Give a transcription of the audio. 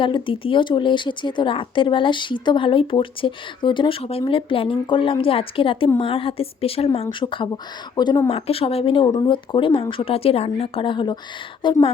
গেল, দিদিও চলে এসেছে। তো রাতের বেলা শীতও ভালোই পড়ছে, তো ওই জন্য সবাই মিলে প্ল্যানিং করলাম যে আজকে রাতে মার হাতে স্পেশাল মাংস খাবো। ওই জন্য মাকে সবাই মিলে অনুরোধ করে মাংসটা আজকে রান্না করা হলো। তো।